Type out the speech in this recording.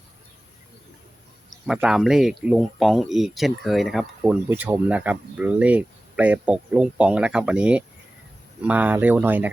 มาตามเลขลุงป๋องอีกเช่นเคยนะครับ คุณผู้ชมนะครับ เลขแปรปกลุงป๋องนะครับ วันนี้ มาเร็วหน่อยนะ